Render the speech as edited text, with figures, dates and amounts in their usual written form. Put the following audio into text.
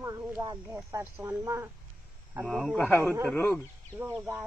माहू राग गए सरसों में। माहू का हो तो रोग। रोग।